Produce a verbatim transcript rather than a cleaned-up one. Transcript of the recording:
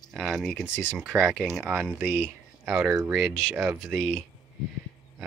Um, you can see some cracking on the outer ridge of the